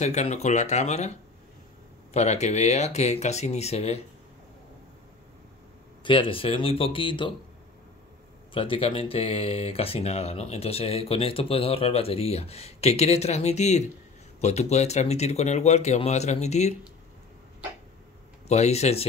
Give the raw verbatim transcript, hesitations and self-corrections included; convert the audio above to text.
Acercarnos con la cámara para que vea que casi ni se ve. Fíjate, se ve muy poquito, prácticamente casi nada, ¿no? Entonces con esto puedes ahorrar batería. ¿Qué quieres transmitir? Pues tú puedes transmitir con el walkie que vamos a transmitir. Pues ahí se